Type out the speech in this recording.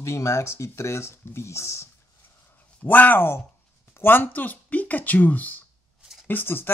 VMAX y 3 Vs. ¡Wow! ¿Cuántos Pikachus? Esto está